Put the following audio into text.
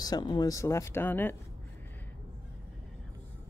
Something was left on it.